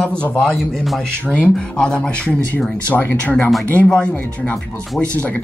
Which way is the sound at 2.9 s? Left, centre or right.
Left.